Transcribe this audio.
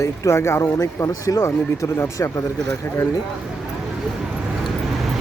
একটু আগে আরও অনেক মানুষ ছিল, আমি ভিতরে যাচ্ছি, আপনাদেরকে দেখা কাইন্ডলি।